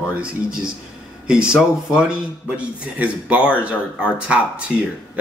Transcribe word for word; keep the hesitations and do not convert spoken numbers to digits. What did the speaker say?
Artist. He just, he's so funny, but he, his bars are, are top tier.